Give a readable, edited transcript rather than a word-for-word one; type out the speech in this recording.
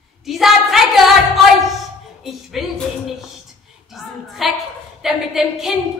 Dieser Dreck gehört euch! Ich will den nicht. Diesen Dreck, der mit dem Kind